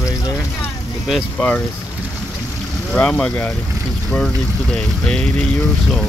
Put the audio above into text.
Right there. The best part is Grandma got it. His birthday today, 80 years old.